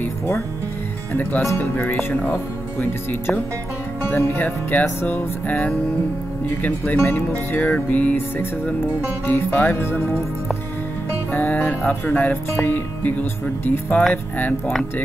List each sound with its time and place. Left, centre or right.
1.6 s speech: left
9.2 s speech: left
11.3 s speech: left